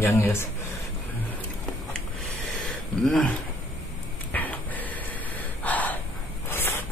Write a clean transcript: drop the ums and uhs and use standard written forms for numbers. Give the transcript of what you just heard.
Yang guys.